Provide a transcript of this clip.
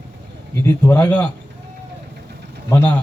ఇది త్వరగా మన.